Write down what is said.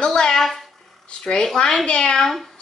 The left, straight line down.